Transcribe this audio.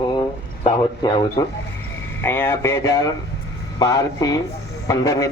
હું દાહોદથી આવું છું. અહીંયા 2012થી 15ની.